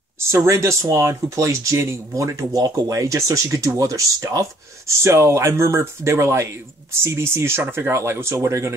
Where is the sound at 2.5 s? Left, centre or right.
Right.